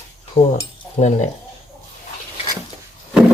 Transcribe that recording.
พวกนั่นแหละ